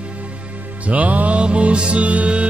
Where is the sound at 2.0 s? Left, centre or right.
Right.